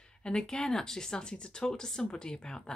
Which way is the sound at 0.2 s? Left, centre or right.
Centre.